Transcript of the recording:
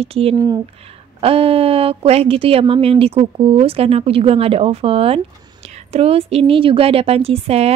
Bikin kue gitu ya Mam yang dikukus karena aku juga nggak ada oven. Terus ini juga ada panci set.